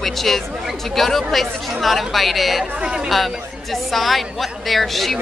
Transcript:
Which is to go to a place that she's not invited, decide what there she